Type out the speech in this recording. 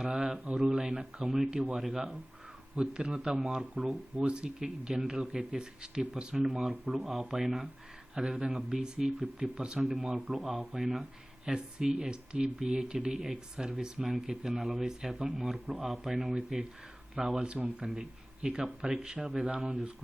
అర్హులైన కమ్యూనిటీ వారిగా ఉత్తీర్ణత మార్కులు ఓసీకి జనరల్కి అయితే 60% మార్కులు ఆ పైన, అదేవిధంగా బీసీ 50% మార్కులు ఆ పైన, SC, ST, BHD, ex service మ్యాన్కి అయితే 40% మార్కులు ఆ పైన అయితే రావాల్సి ఉంటుంది. ఇక పరీక్ష విధానం చూసుకుంటే.